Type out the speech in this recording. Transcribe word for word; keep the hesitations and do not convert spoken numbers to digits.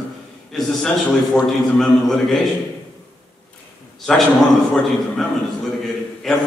is essentially fourteenth Amendment litigation. Section one of the fourteenth Amendment is litigated every